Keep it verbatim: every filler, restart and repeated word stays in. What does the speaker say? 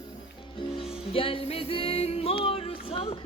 Gelmedin mor.